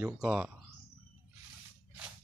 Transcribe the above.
ยุก็